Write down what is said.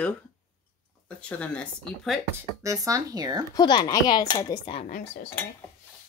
Let's show them this. You put this on here. Hold on, I gotta set this down. I'm so sorry.